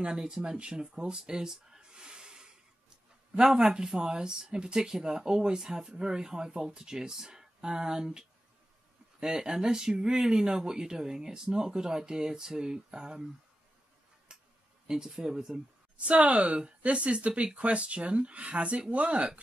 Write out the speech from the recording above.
I need to mention, of course, is valve amplifiers in particular always have very high voltages, and unless you really know what you're doing, it's not a good idea to interfere with them. So this is the big question: has it worked?